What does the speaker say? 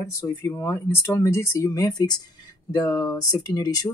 So if you want to install Magisk, you may fix the Safetynet issue.